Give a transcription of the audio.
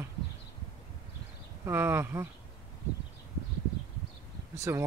Uh-huh. It's a